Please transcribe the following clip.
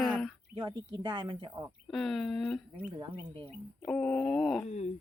ยอดที่กินได้มันจะออก อืม เหลืองๆแดง โอ้ อืม